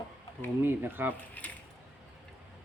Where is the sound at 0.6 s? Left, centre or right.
Right.